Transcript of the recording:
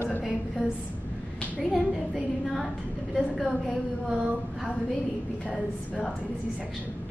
Okay, because Reidin, if they do not, if it doesn't go okay, we will have a baby because we'll have to get a C-section.